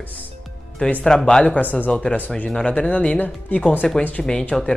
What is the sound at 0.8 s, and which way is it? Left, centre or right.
Speech, left.